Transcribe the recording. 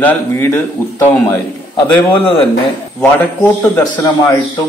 വീട് ഉത്തമമായിരിക്കും. അതേപോലെ തന്നെ വടക്കോട്ട് ദർശനമായിട്ടും.